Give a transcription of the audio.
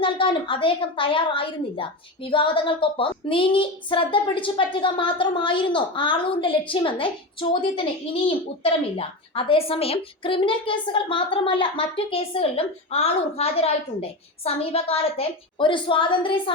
നൽകാനും അദ്ദേഹം തയ്യാറായിരുന്നില്ല. വിവാദങ്ങൾക്കൊപ്പം നീങ്ങി ശ്രദ്ധ പിടിച്ചു പറ്റുക മാത്രമായിരുന്നോ ആളൂരിന്റെ ലക്ഷ്യമെന്ന് ചോദ്യത്തിന് ഇനിയും ഉത്തരമില്ല. അതേസമയം ക്രിമിനൽ കേസുകൾ മാത്രമല്ല, മറ്റു കേസുകളിലും ആളൂർ ഹാജരായിട്ടുണ്ട്. സമീപകാലത്തെ ഒരു സ്വാതന്ത്ര്യ